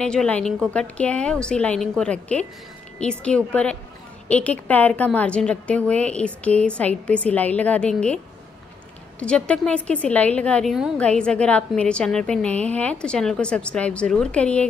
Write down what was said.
जो लाइनिंग को कट किया है उसी लाइनिंग को रख के इसके ऊपर एक एक पैर का मार्जिन रखते हुए इसके साइड पे सिलाई लगा देंगे। तो जब तक मैं इसकी सिलाई लगा रही हूँ गाइज़, अगर आप मेरे चैनल पे नए हैं तो चैनल को सब्सक्राइब ज़रूर करिए।